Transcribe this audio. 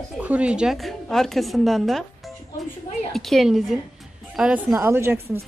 Kuruyacak. Arkasından da iki elinizin arasına alacaksınız.